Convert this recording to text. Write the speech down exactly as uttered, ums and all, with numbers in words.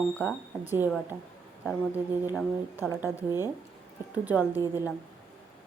লঙ্কা আর জিরে বাটা। তার মধ্যে দিয়ে দিলাম। ওই থালাটা ধুয়ে একটু জল দিয়ে দিলাম।